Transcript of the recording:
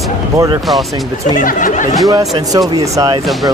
Border crossing between the US and Soviet sides of Berlin.